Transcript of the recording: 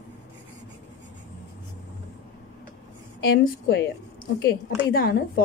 M square. Okay, അപ്പോൾ ഇതാണ്.